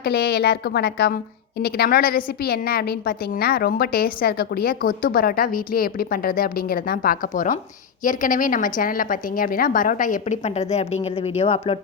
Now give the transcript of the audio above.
மக்களே எல்லாருக்கும் வணக்கம். இன்றைக்கி நம்மளோட ரெசிபி என்ன அப்படின்னு பார்த்தீங்கன்னா, ரொம்ப டேஸ்ட்டாக இருக்கக்கூடிய கொத்து பரோட்டா வீட்லேயே எப்படி பண்ணுறது அப்படிங்கிறது தான் பார்க்க போகிறோம். ஏற்கனவே நம்ம சேனலில் பார்த்தீங்க அப்படின்னா பரோட்டா எப்படி பண்ணுறது அப்படிங்கிறது வீடியோவை அப்லோட்.